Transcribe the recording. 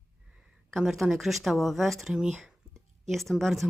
Kamertony kryształowe, z którymi jestem bardzo